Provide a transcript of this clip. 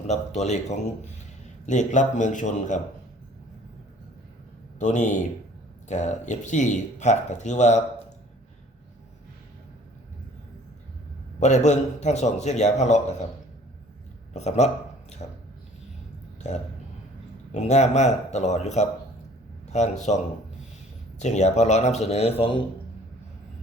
ำหรับตัวเลขของ เลขลับเมืองชนครับ ตัวนี้ก็ FC ภาคก็ถือว่า บ่ได้เบิ่งทางช่องเสียงยาพาเลาะนะครับ นะครับเนาะครับ ก็ งามๆมากตลอดอยู่ครับ ทางช่อง เสียงยาพาเลาะนำเสนอของ